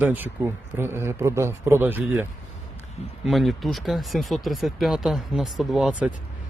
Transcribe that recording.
Майданчику в продажі є манітушка 735 на 120.